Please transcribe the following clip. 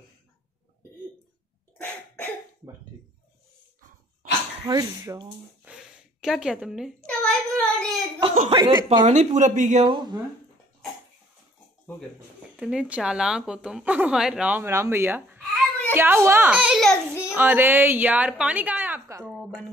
बस ठीक। हाय राम, क्या किया तुमने? दवाई पूरा दे दो। अरे पानी पूरा पी गया वो। हाँ? हो गया। इतने चालाक हो तुम। हाय राम राम भैया, क्या हुआ? नहीं लगती। अरे यार पानी कहाँ है आपका? तो बन।